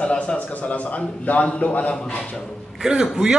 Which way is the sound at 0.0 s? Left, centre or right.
Left.